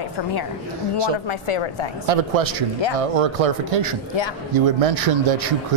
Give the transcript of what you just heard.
From here. One of my favorite things. I have a question or a clarification. Yeah. You had mentioned that you could